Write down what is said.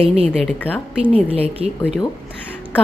ചെയ്തെടുക്കുക. പിന്നെ ഇതിലേക്ക് ഒരു